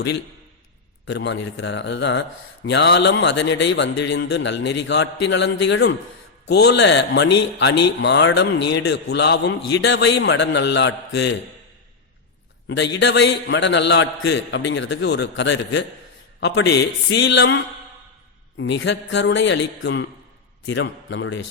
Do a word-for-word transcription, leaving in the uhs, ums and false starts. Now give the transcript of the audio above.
பெருமான் இருக்கிறார். அதுதான் ஞாலம் அதனிடை வந்திழிந்து நல்நெறி காட்டி நலந்திகழும் கோல மணி அணி மாடம் நீடு குலாவும் இடவை மடநல்லாட்கு. இந்த இடவை மடநல்லாட்கு அப்படிங்கிறதுக்கு ஒரு கதை இருக்கு. அப்படி சீலம் மிக கருணை அளிக்கும் திறம் நம்மளுடைய.